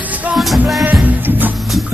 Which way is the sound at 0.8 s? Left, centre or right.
Right.